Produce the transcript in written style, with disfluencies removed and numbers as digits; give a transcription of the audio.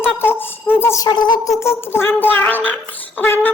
নিজের শরীরের দিকে ধ্যান দেওয়া হয় না। রান্না।